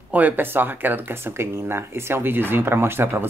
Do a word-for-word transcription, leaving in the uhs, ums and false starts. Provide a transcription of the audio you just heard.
Oi pessoal, Raquel Educação Canina. Esse é um videozinho para mostrar para vocês.